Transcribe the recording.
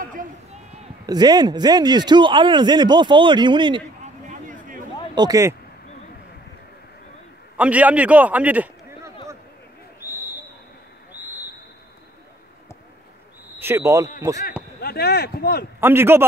Zain, there's two, Aaron and Zain are both forward. You need. Okay. Amjid, go, Amjid. Shit ball. Must. Come on. Amjid, go back.